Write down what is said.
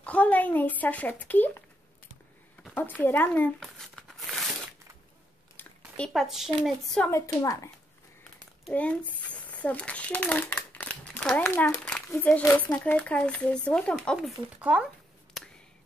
Kolejnej saszetki. Otwieramy i patrzymy, co my tu mamy. Więc zobaczymy. Kolejna, widzę, że jest naklejka z złotą obwódką.